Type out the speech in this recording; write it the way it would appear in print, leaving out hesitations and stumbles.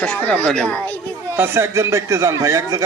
শেষ করে আমরা নেব। তার একজন ব্যক্তি যান ভাই, এক জায়গায়।